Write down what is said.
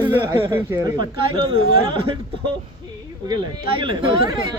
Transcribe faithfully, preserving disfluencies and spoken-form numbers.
Ice cream share ചെയ്തു. പറ്റില്ല, എടുത്തോ. ഓക്കെ അല്ലേ? ഓക്കെ അല്ലേ?